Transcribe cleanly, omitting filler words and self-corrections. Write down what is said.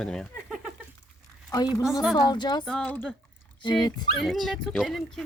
Ya. Ay bunu nasıl alacağız? Dağıldı. Şey, Evet. Elinle tut, Yok. elim kirli.